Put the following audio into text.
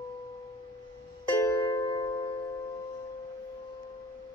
(no speech)